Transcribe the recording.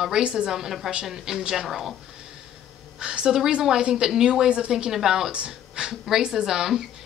Racism and oppression in general. So the reason why I think that new ways of thinking about racism